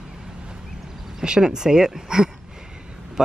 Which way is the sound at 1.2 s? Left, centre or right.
Centre.